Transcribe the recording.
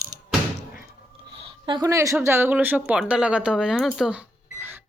এখনও এসব জায়গাগুলো সব পর্দা লাগাতে হবে জানো তো।